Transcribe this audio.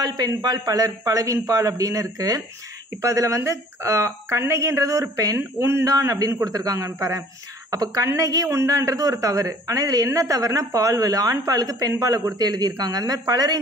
பெண்பால் பலர் பலவின் பால் அப்படின்னு இருக்குது. இப்போ அதில் வந்து கண்ணகின்றது ஒரு பெண், உண்டான் அப்படின்னு கொடுத்துருக்காங்கன்னு பாரு. அப்போ கண்ணகி உண்டான்றது ஒரு தவறு. ஆனால் இதில் என்ன தவறுனா பால்வலு, ஆண் பாலுக்கு பெண் பாலை கொடுத்து எழுதியிருக்காங்க. அந்த மாதிரி பலரின்.